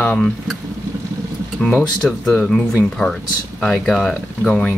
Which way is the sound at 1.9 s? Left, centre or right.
Centre.